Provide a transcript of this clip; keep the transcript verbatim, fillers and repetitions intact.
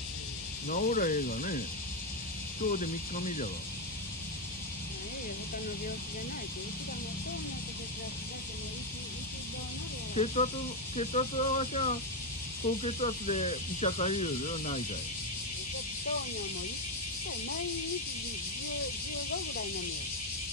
治らええがね。今日でみっかめじゃが。まあ、ええよ、他の病気がないって、うちらも糖尿と血圧だけもう一、一どうなるやろ。血圧、血圧はわしは高血圧で医者会よりはないかい。糖尿も一回毎日じゅう、じゅうごぐらい飲むよ。